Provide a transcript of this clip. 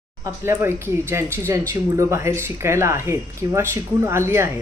आपल्यापैकी ज्यांची ज्यांची मुलं बाहेर शिकायला आहेत किंवा शिकून आली आहेत.